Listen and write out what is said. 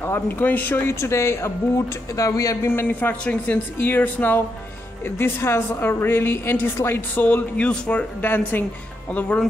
I'm going to show you today a boot that we have been manufacturing since years now. This has a really anti-slide sole used for dancing on the wooden.